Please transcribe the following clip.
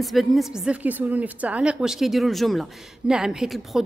بالنسبة للناس بزاف كيسولوني في التعاليق واش كيديروا الجملة. نعم، حيت ال produit.